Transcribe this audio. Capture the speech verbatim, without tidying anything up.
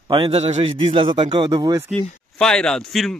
Pamiętasz, jak żeś diesla zatankował do W S-ki? Fajrant, film.